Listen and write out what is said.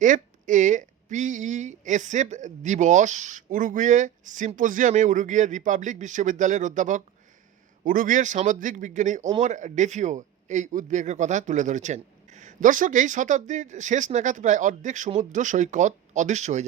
FAPESF দিবস Uruguay সিম্পোজিয়ামে উরুগুয়ের Republic বিশ্ববিদ্যালয়ের অধ্যাপক উরুগুয়ের সামুদ্রিক বিজ্ঞানী ওমর ডেফিও এই উদ্বেগের কথা তুলে ধরেছেন। দর্শক, এই শতাব্দীর শেষ নাগাদ প্রায় অর্ধেক সমুদ্র সৈকত অদৃশ্য হয়ে